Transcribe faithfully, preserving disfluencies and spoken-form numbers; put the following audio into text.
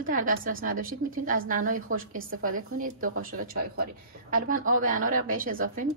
در دسترس نداشتید می‌تونید از نعنای خشک استفاده کنید، دو قاشق چایخوری. الان من آب انار رو بهش اضافه.